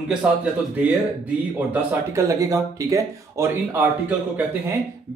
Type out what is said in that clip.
उनके साथ या तो देयर, दी और 10 आर्टिकल लगेगा, ठीक है। और इन आर्टिकल को कहते हैं।